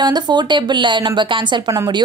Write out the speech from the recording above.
வந்து 4 டேபிளில் நம்ம கேன்சல் பண்ண முடியும்.